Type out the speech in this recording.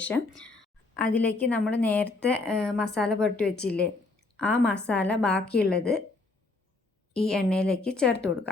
ശേഷം അതിലേക്ക് നമ്മൾ നേരത്തെ മസാല പുരട്ടി വെച്ചില്ലേ, ആ മസാല ബാക്കിയുള്ളത് ഈ എണ്ണയിലേക്ക് ചേർത്ത് കൊടുക്കുക.